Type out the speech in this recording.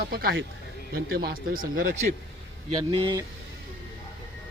आहेत भंते महास्थवीर संघरक्षित यांनी.